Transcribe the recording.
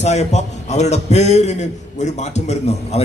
ആയപ്പോ അവരുടെ പേരിന് ഒരു മാറ്റം വരുന്നു.